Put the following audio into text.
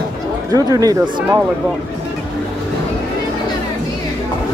Juju need a smaller bump.